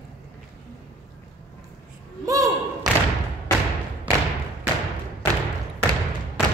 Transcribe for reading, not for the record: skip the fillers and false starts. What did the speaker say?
Move!